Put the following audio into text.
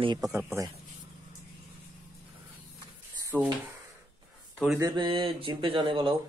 नहीं पकड़ पकाया। सो थोड़ी देर में जिम पे जाने वाला हूँ।